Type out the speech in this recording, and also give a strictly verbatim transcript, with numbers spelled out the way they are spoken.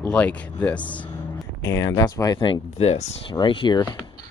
like this. And that's why I think this right here.